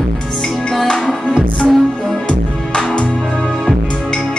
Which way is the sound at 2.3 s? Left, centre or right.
Left.